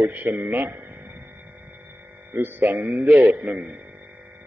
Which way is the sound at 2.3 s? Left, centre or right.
Right.